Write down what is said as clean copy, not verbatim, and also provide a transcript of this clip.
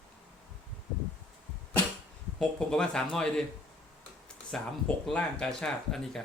6ผมก็มา3น้อยเด้36ล่างกาชาติอันนี้ก็